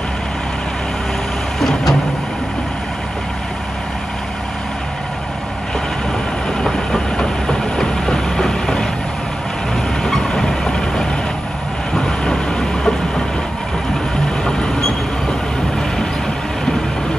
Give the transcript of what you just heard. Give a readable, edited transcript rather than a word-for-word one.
(no speech)